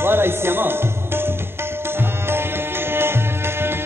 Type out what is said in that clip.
Var.